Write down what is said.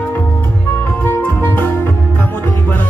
Kamu tuh ibarat.